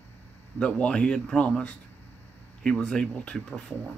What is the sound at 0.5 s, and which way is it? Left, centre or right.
Speech, centre.